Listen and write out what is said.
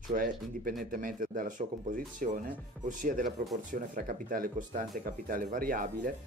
cioè indipendentemente dalla sua composizione, ossia della proporzione fra capitale costante e capitale variabile,